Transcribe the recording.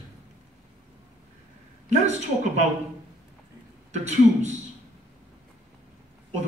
Let us talk about the tools or the